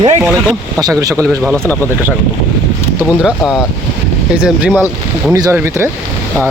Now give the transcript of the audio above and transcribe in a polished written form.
আসসালামু আলাইকুম, আশা করি সকলে বেশ ভালো আছেন, আপনাদেরকে স্বাগত। তো বন্ধুরা, এই যে রিমাল ঘূর্ণিঝড়ের ভিতরে।